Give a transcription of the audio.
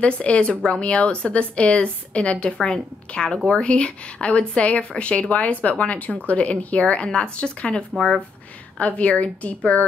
This is Romeo. So this is in a different category, I would say, shade-wise, but wanted to include it in here. And that's just kind of more of your deeper